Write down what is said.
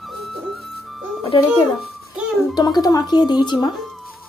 ওটা রেখে দাও, তোমাকে তো মাখিয়ে দিয়েছি মা।